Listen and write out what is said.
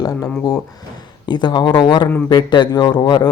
ನಮಗೂ ಇದು ಅವ್ರ ಅವ್ವಾರನ್ನು ಭೇಟಿ ಆದ್ವಿ. ಅವ್ರ ಅವ್ವಾರು.